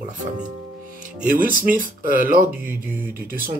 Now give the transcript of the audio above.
La famille. Et Will Smith, lors de son